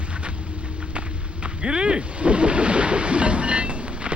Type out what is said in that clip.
Giri.